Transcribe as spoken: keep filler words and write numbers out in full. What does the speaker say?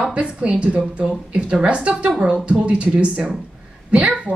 Up its claim to Dokdo if the rest of the world told it to do so. Therefore,